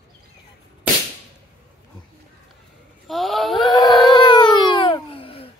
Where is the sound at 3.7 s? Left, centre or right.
Centre.